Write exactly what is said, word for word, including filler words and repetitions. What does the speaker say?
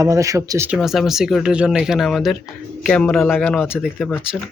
আমাদের সব সিস্টেম আছে এবং সিকিউরিটির জন্য এখানে আমাদের ক্যামেরা লাগানো আছে, দেখতে পাচ্ছেন।